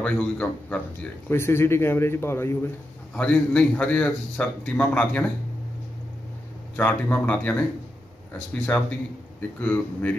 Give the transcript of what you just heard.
کارروائی ہو گی، کر دتی جائے گی۔ کوئی سی سی ٹی کیمرے چ بھال آئی ہووے؟ ہجے نہیں، ہجے ٹیماں بناتیاں نیں، چار ٹیماں بناتیاں نیں، ایس پی صاحب دی اک میری۔